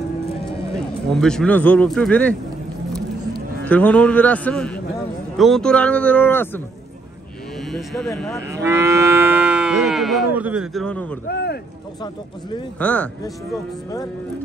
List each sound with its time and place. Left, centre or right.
1.1 s speech: centre
3.6 s speech: centre
7.7 s speech: centre
8.5 s livestock: centre
10.3 s speech: centre
11.2 s speech: left
12.7 s speech: centre